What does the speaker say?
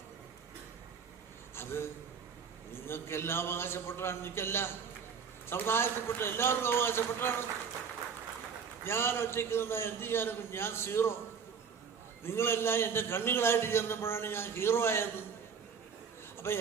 അത് നിങ്ങൾക്കെല്ലാം അവകാശപ്പെട്ടതാണ്, എനിക്കല്ല, സമുദായത്തിൽപ്പെട്ട എല്ലാവർക്കും അവകാശപ്പെട്ടതാണ്. ഞാൻ ഒറ്റയ്ക്ക് നിന്നാൽ എന്ത് ചെയ്യാനൊക്കെ, ഞാൻ സീറോ. നിങ്ങളെല്ലാം എന്റെ കണ്ണികളായിട്ട് ചേർന്നപ്പോഴാണ് ഞാൻ ഹീറോ ആയത്. അപ്പം.